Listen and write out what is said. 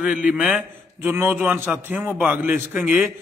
Rally में जो नौजवान साथी हैं वो भाग ले सकेंगे।